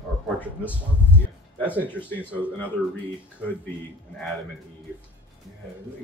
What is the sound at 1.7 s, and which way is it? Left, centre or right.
Speech, centre.